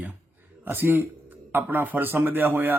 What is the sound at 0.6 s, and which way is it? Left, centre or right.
A man's voice, right.